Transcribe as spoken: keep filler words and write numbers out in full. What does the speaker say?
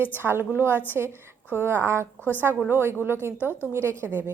ছালগুলো আছে, খোসাগুলো, ওইগুলো কিন্তু তুমি রেখে দেবে।